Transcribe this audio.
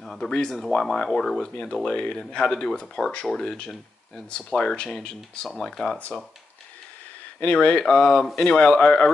The reasons why my order was being delayed, and it had to do with a part shortage and supplier change and something like that. So, any rate, anyway, I